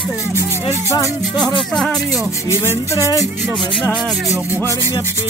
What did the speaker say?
El Santo Rosario y vendré en novenario, mujer mi.